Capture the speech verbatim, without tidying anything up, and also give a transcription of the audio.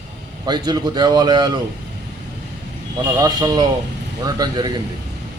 పైచిలుకు దేవాలయాలు మన రాష్ట్రంలో ఉండటం జరిగింది.